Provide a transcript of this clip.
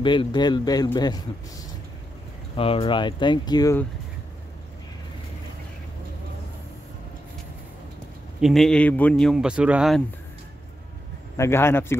Bell, bell, bell, bell. Alright, thank you. Iniibon yung basurahan. Naghahanap siguro.